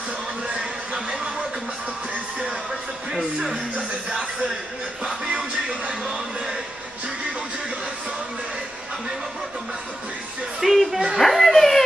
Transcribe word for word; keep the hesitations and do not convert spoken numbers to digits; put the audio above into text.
Oh, yeah. See, Vernon.